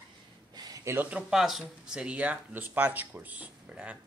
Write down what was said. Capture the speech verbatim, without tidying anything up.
El otro paso sería los patch cords, ¿verdad?